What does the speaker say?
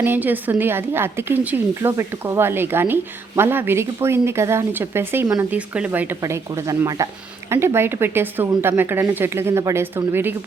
ఏం చేస్తుంది, అది అతికించి ఇంట్లో పెట్టుకోవాలి కానీ మళ్ళీ విరిగిపోయింది కదా అని చెప్పేసి మనం తీసుకెళ్ళి బయట పడేయకూడదు అనమాట. అంటే బయట పెట్టేస్తూ ఉంటాం, ఎక్కడైనా చెట్ల కింద పడేస్తూ ఉంటాం, విరిగి.